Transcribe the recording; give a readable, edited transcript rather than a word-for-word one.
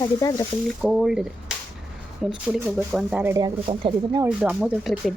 ಆಗಿದೆ, ಆದರೆ full cold ಇದೆ. ಇವನು ಸ್ಕೂಲಿಗೆ ಹೋಗಬೇಕು ಅಂತ ರೆಡಿ ಆಗಬೇಕು ಅಂತ ಹೇಳಿದ್ರೆ ಅವಳದು ಅಮ್ಮದು ಟ್ರಿಪ್ ಇದೆ.